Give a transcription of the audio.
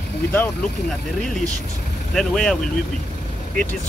Without looking at the real issues, then where will we be? It is